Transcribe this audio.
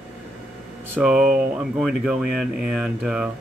So I'm going to go in and